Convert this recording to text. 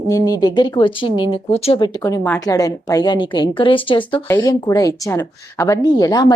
నేను నీ దగ్గరికి వచ్చి నిన్ను కూర్చోబెట్టుకొని మాట్లాడాను. పైగా నీకు ఎంకరేజ్ చేస్తూ ధైర్యం కూడా ఇచ్చాను. అవన్నీ ఎలా